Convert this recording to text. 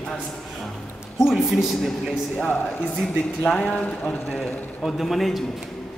Ask, who will finish the place? Is it the client or the management?